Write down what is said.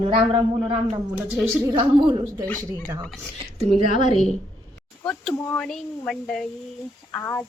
राम राम बोलो, राम राम बोलो, जय श्री राम बोलो, जय श्री राम. तुम्ही जावा रे. गुड मॉर्निंग मंडळी. आज.